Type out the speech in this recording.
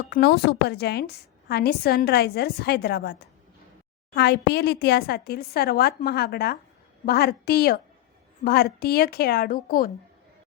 Lucknow super giants आणि Sunrisers Hyderabad. IPL इतिहासातील सर्वात महागडा भारतीय खेळाडू कोण?